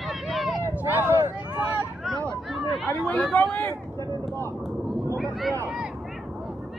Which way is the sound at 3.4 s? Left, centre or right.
Centre.